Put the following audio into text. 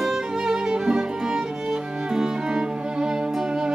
(no speech)